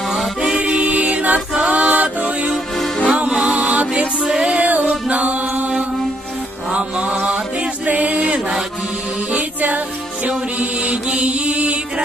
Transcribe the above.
Матері над хатою, а мати все одна, а мати жде, надіється, що в рідній її.